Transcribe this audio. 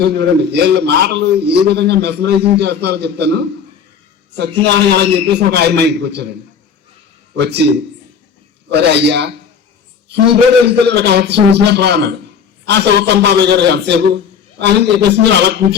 చూడండి, వీళ్ళ మాటలు ఏ విధంగా మెస్మరైజింగ్ చేస్తారో చెప్తాను. సత్యనారాయణ గారు అని చెప్పేసి ఒక ఆయన మా ఇంటికి వచ్చారండి. వచ్చి, ఒరే అయ్యా సూర్యుడు వెళ్తే కాస్త చూసినట్టు అన్నాడు. ఆ చదువుతాను బాబాయ్ గారు ఎంతసేపు అని చెప్పేసి మీరు అలా కూర్చో.